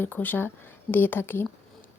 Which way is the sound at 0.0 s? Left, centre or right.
Left.